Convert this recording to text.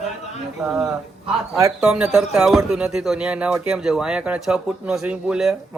હા, આ એક તો અમને તરતા આવડતું નથી, તો ન્યા નાવા કેમ જવું? અહીંયા કણે 6 ફૂટનો સ્વિમિંગ પુલ હે.